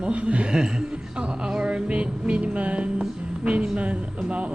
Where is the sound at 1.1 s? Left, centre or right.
Right.